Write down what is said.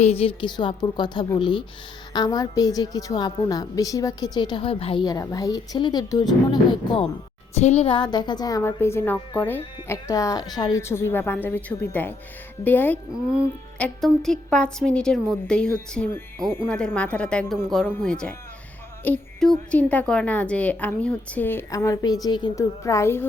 পেজের কিছু আপুর কথা বলি। আমার পেজে কিছু আপু না, বেশিরভাগ ক্ষেত্রে এটা হয় ভাইয়ারা। ভাই ছেলেদের ধৈর্য মনে হয় কম। ছেলেরা দেখা যায় আমার পেজে নক করে, একটা শাড়ির ছবি বা পাঞ্জাবির ছবি দেয়, একদম ঠিক 5 মিনিটের মধ্যেই হচ্ছে ওনাদের মাথাটা তো একদম গরম হয়ে যায়। একটু চিন্তা করে না যে আমি হচ্ছে আমার পেজে কিন্তু প্রায়।